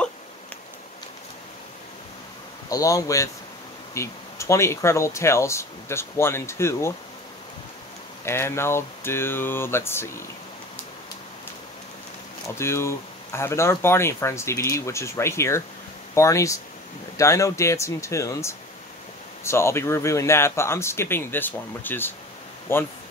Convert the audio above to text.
Along with the 20 Incredible Tales, disc 1 and 2. And I'll do, let's see. I have another Barney and Friends DVD, which is right here. Barney's Dino Dancing Tunes. So I'll be reviewing that, but I'm skipping this one, which is one.